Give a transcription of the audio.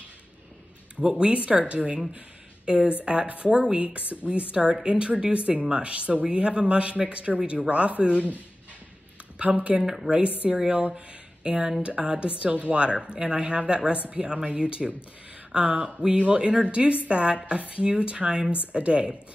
What we start doing is at 4 weeks, we start introducing mush. So we have a mush mixture. We do raw food, pumpkin, rice cereal, and distilled water. And I have that recipe on my YouTube. We will introduce that a few times a day.